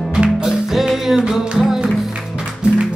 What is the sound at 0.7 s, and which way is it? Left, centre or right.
Music, centre.